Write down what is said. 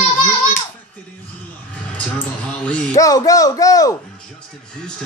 Really affected Andrew Luck. Tamba Hali. Go, go, go! And Justin Houston.